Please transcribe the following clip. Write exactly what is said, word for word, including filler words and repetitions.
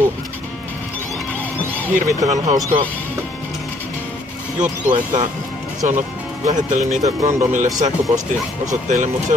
Hirvittävän hauska juttu, että se on lähettänyt niitä randomille sähköpostiosoitteille, mutta se.